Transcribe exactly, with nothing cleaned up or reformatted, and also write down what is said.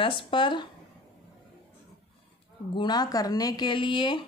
परस्पर गुणा करने के लिए।